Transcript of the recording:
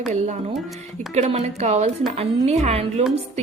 వెళ్ళాను. ఇక్కడ మనకు కావాల్సిన అన్ని హ్యాండ్లూమ్స్.